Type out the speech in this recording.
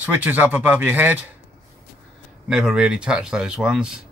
Switches up above your head. Never really touch those ones.